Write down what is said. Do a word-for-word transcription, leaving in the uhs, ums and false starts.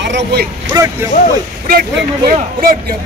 అరవై, నూట డెబ్బై, నూట డెబ్బై, నూట డెబ్బై.